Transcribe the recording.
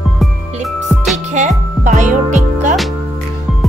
Lipstick है biotic का।